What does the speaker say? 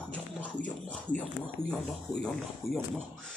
Ya Allah, ya Allah, ya Allah, ya Allah, ya Allah, ya Allah.